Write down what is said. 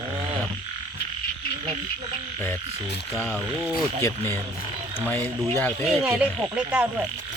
ครับ809โอ้7เนี่ยทำไมดูยากแท้ นี่ไงเลข6เลข9ด้วย